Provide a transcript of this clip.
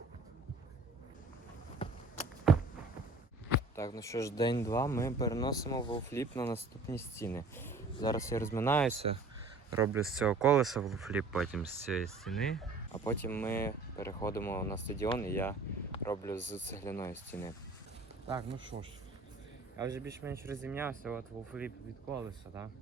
Так, ну що ж, день два, ми переносимо wall flip на наступні стіни. Зараз я розминаюся, роблю з цього колеса wall flip, потім з цієї стіни, а потім ми переходимо на стадіон, і я роблю з цегляної стіни. Так, ну що ж, я вже більш-менш розімнявся, от wall flip від колеса, так?